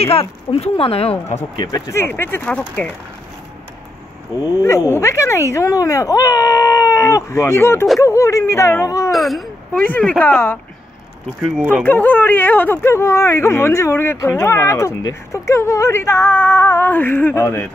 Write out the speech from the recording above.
가 엄청 많아요. 5개, 배지 5개. 배지 5개. 오. 근데 500개는 이 정도면, 오! 이거 그거 아니에요? 이거 도쿄굴입니다, 여러분. 보이십니까? 도쿄굴하고? 도쿄굴이에요, 도쿄굴. 이건 뭔지 모르겠고. 탐정 만화 같은데? 도쿄굴이다. 아, 네.